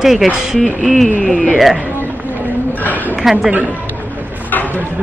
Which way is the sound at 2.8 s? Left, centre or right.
Left.